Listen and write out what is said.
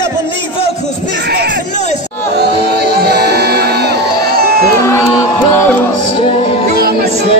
Up on lead vocals, please make some noise. Pull me closer.